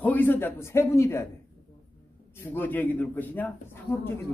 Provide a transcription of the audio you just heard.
거기서 이제 또 세분이 돼야 돼. 주거지역이 둘 것이냐, 상업지역이 둘.